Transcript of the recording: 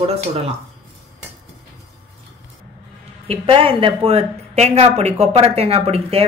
கூட சுடலாம். இப்போ இந்த தேங்காய் பொடி, கொப்பரை தேங்காய் பொடிக்கு.